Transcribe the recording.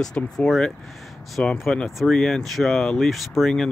System for it. So I'm putting a 3-inch leaf spring in.